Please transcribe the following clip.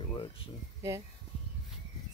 It works. And Yeah.